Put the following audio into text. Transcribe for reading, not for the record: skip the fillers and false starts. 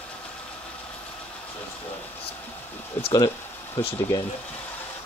It's going to push it again.